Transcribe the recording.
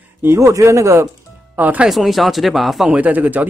你如果觉得那个太松，你想要直接把它放回在这个脚底。